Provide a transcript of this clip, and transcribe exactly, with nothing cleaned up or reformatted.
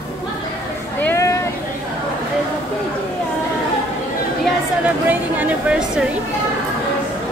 There is a P G. Uh, we are celebrating anniversary.